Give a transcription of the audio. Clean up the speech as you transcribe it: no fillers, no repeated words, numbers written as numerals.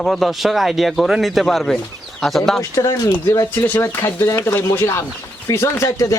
তারপর দর্শক আইডিয়া করে নিতে পারবে। আচ্ছা, দাম যে ভাই ছিল সে ভাই খাদ্য জানে তো ভাই, মহিষের পিছন সাইডটা।